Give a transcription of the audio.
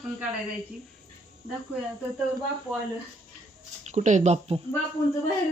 पण काढायला जायची दाखवूया. तर बापू आलं. कुठे आहेत बाप्पू? बापूंचं बाहेर.